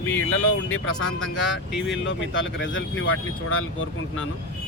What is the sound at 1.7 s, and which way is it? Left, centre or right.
Speech, centre.